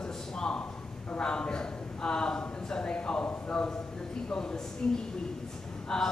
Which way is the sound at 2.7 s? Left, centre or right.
Left.